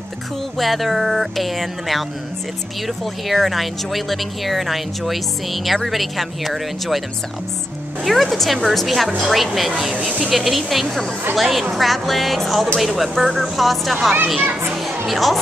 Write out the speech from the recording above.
The cool weather and the mountains. It's beautiful here, and I enjoy living here, and I enjoy seeing everybody come here to enjoy themselves. Here at the Timbers, we have a great menu. You can get anything from a filet and crab legs all the way to a burger, pasta, hot wings. We also